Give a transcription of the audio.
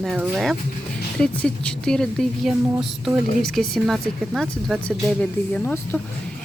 Лев 34,90, львівське 17,15, 29,90.